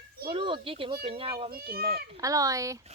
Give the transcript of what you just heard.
บ่รู้กี้กินว่าเป็นยาว่ามันกินได้ อร่อย